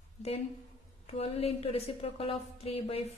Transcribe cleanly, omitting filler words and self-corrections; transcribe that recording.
Then 12 into reciprocal of 3 by